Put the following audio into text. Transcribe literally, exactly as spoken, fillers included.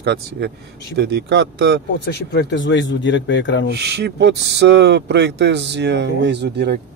Aplicație și dedicată. Poți să și proiectezi Waze-ul direct pe ecranul. Și poți să proiectezi okay. Waze-ul direct.